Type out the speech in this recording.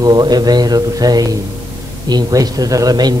E vero tu sei, in questo sacramento.